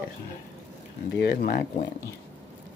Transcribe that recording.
And there's my Gwenny.